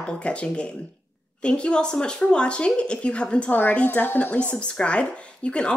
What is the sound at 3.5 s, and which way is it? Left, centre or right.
A woman's voice, left.